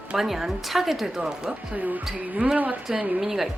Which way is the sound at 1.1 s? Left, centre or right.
Centre.